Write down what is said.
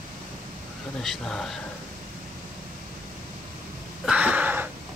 Arkadaşlar.